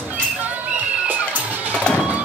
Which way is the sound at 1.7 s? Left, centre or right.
Left.